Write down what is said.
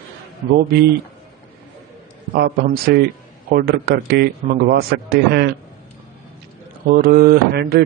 वो भी आप हमसे ऑर्डर करके मंगवा सकते हैं। और हैंड।